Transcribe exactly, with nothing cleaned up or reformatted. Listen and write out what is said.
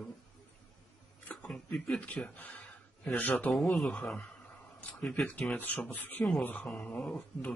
Какой-нибудь пипетки или сжатого воздуха. Пипетки имеются, чтобы сухим воздухом дуть.